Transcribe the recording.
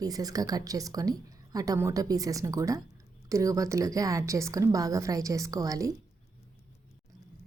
పీసెస్గా కట్ చేసుకొని ఆ టమోటా పీసెస్ని కూడా తిరుగుబాతులోకి యాడ్ చేసుకొని బాగా ఫ్రై చేసుకోవాలి.